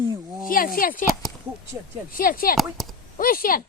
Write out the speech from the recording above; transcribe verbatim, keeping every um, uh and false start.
শিয়াল শিয়াল শিয়াল। ও শিয়াল শিয়াল। শিয়াল শিয়াল, ওই শিয়াল।